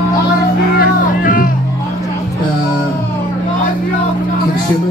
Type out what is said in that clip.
Consumer.